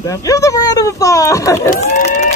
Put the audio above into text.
Give them a round of applause.